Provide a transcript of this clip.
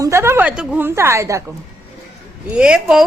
ঘুমটা দেবো, একটু ঘুমটা আয় দেখো। এ বউ।